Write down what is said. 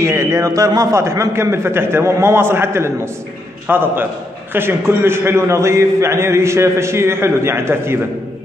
لأن الطير ما فاتح، ما مكمل فتحته، ما واصل حتى للنص. هذا الطير خشن كلش حلو نظيف، يعني ريشه فشي حلو يعني ترتيبه.